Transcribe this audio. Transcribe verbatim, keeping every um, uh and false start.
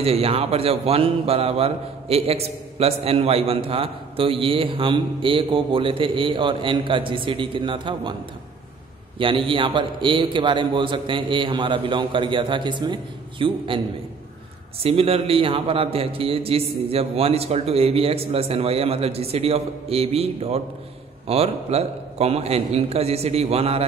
यहाँ पर जब वन बराबर a x plus n y one था तो ये हम ए को बोले थे, ए और एन का जी सी डी कितना था, वन था। यानी कि यहाँ पर ए के बारे में बोल सकते हैं, ए हमारा बिलोंग कर गया था किसमें, U N में। सिमिलरली यहाँ पर आप देखिए जिस जब one equal to a b x plus n y है, मतलब G C D of a b dot और plus comma N, इनका जी C D one आ रहा है।